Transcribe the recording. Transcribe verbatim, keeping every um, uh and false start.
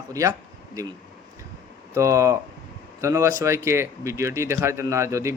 করিয়া দিব। তো ধন্যবাদ সবাইকে ভিডিওটি দেখার জন্য। আর যদি